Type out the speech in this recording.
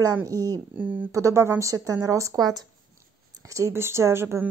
I podoba Wam się ten rozkład, chcielibyście, żebym